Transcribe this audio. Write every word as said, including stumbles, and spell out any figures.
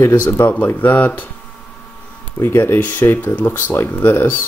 It is about like that. We get a shape that looks like this.